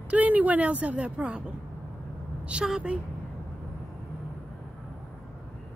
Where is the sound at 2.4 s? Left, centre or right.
Centre.